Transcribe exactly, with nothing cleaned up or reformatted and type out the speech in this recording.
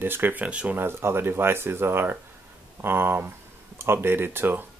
Description as soon as other devices are um, updated to.